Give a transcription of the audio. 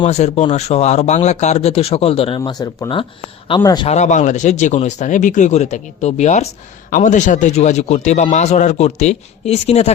মাছের পোনা সহ আরও বাংলা কার্প জাতীয় সকল ধরনের মাছের পোনা আমরা সারা বাংলাদেশের যে কোনো স্থানে বিক্রয় করে থাকি। তো ভিউয়ার্স, আমাদের সাথে যোগাযোগ করতে বা মাছ অর্ডার করতে স্ক্রিনে থাকা।